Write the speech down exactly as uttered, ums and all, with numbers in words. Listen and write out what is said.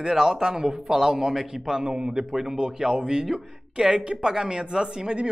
Federal, tá? Não vou falar o nome aqui para não depois não bloquear o vídeo, quer que pagamentos acima de mil.